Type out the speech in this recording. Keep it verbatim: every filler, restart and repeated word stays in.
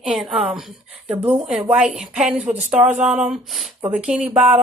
And um, the blue and white panties with the stars on them for Bikini Bottom.